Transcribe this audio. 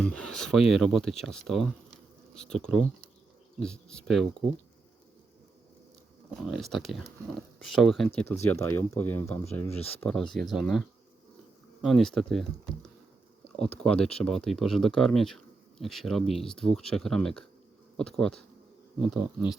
Swojej roboty ciasto z cukru, z pyłku. O, jest takie, no, pszczoły chętnie to zjadają. Powiem Wam, że już jest sporo zjedzone. No niestety odkłady trzeba o tej porze dokarmiać. Jak się robi z dwóch, trzech ramek odkład, no to niestety.